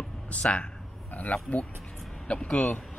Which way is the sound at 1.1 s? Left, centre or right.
Left.